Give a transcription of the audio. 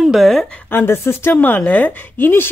திரும்ப அந்த சிஸ்டமால்.